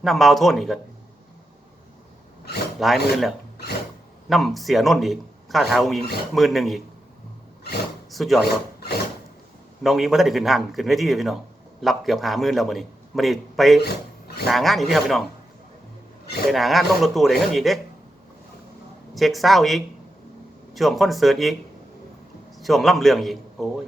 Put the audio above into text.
นำบ่าวโทนอีกก็ หลายหมื่นแล้ว นำเสี่ยนนท์อีก ค่าถ่าอุ๋งอิ๋ง 10,000 อีก สุดยอดครับ น้องอุ๋งอิ๋งบ่ทันได้ขึ้นฮ้านขึ้นเวทีเลยพี่น้อง รับเกือบ 50,000 แล้วมื้อนี้ มื้อนี้ไปหน้างานอีกเด้ครับพี่น้อง ไปหน้างานลงรถตู้ได้เงินอีกเด้ เช็คซาวด์อีก ช่วงคอนเสิร์ตอีก ช่วงลำเรื่องอีก โอ้ย